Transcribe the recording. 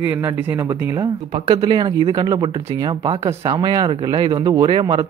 என்ன டிசைனை பார்த்தீங்களா? பக்கத்துலேயே எனக்கு இது கண்ணில் பட்டுருச்சுங்க. பார்க்க செமையாக இருக்குல்ல. இது வந்து ஒரே மரத்தில்.